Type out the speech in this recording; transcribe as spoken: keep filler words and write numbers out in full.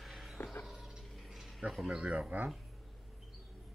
Έχουμε δύο αυγά.